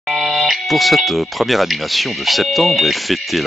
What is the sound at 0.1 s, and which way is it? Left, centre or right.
Speech, centre.